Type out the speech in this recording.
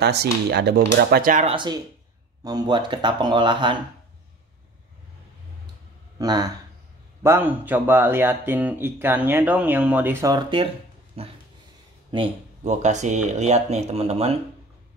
Ada beberapa cara sih membuat ketapang olahan. Nah, Bang, coba liatin ikannya dong yang mau disortir. Nah, nih gue kasih lihat nih teman-teman.